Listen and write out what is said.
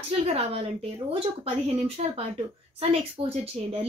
న్యాచురల్గా రావాలంటే రోజు ఒక 15 నిమిషాల పాటు సన్ ఎక్స్పోజర్ చేయండి.